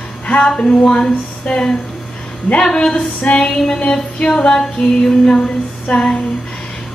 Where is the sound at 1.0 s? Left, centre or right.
Centre.